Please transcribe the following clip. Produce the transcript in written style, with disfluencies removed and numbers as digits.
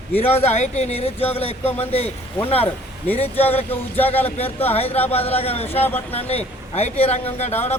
ఈరోజు IT నిరుద్యోగులు ఎక్కువ మంది ఉన్నారు. నిరుద్యోగులకు ఉద్యోగాల పేరుతో హైదరాబాద్ లాగా విశాఖపట్నాన్ని IT రంగంగా డెవలప్.